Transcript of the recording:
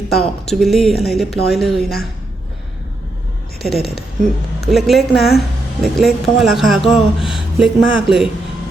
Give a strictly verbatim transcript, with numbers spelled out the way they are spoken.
ตอกจูบิลี่อะไรเรียบร้อยเลยนะ เดี๋ยวๆเล็กๆนะ เล็กๆ เพราะว่าราคาก็เล็กมากเลย